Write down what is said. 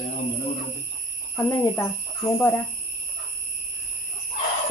വന്നു കഴിഞ്ഞിട്ടാ ഞാൻ പോരാ.